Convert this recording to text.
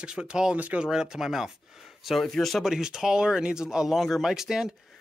6 foot tall, and this goes right up to my mouth. So if you're somebody who's taller and needs a longer mic stand,